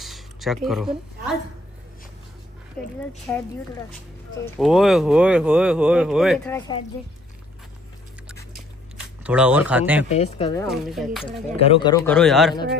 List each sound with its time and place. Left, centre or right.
0.0 s a sound: centre
0.7 s speech: centre
3.3 s speech: centre
9.2 s speech: centre
10.0 s speech: centre
10.7 s speech: centre
11.2 s speech: centre